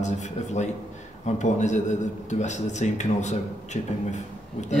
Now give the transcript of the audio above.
Of late. How important is it that the rest of the team can also chip in with their?